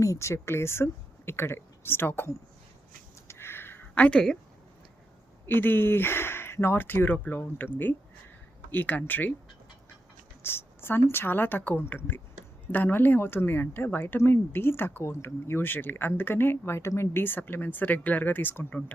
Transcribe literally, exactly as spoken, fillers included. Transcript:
ఇచ్చే ప్లేస్ ఇక్కడే, స్టాక్హోమ్. అయితే ఇది నార్త్ యూరోప్లో ఉంటుంది ఈ కంట్రీ. సన్ చాలా తక్కువ ఉంటుంది. దానివల్ల ఏమవుతుంది అంటే వైటమిన్ డి తక్కువ ఉంటుంది యూజువల్లీ. అందుకనే vitamin D supplements రెగ్యులర్గా తీసుకుంటుంటారు.